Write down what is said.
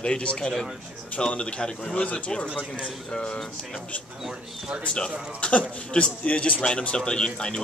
They just kind of fell into the category. Who is it for? Fucking just stuff. Just random stuff that I knew.